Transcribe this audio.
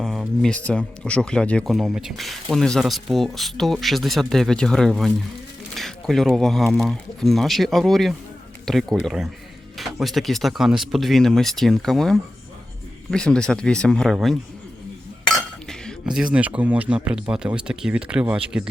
Місце у шухляді економить. Вони зараз по 169 гривень. Кольорова гама в нашій Аврорі три кольори. Ось такі стакани з подвійними стінками. 88 гривень. Зі знижкою можна придбати ось такі відкривачки.